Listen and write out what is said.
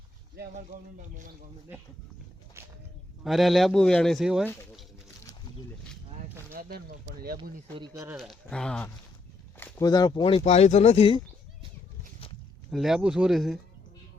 અરે લેબુ વેણે છે હોય. મેદાનમાં પણ લેબુની ચોરી કરે. હા, કોઈ દાડો પોણી પાયું તો નથી, લેબુ સોરે છે.